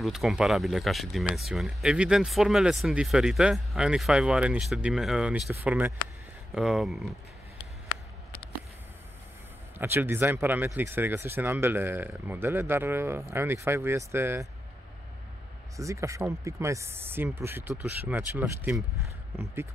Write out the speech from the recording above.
Comparabile ca și dimensiuni. Evident, formele sunt diferite. Ioniq 5 are niște forme, acel design parametric se regăsește în ambele modele, dar Ioniq 5 este, să zic așa, un pic mai simplu și totuși în același timp un pic.